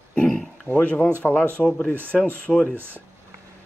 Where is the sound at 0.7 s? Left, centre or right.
Left.